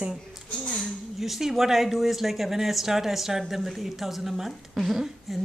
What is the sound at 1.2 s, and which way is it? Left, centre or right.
A woman's voice, centre.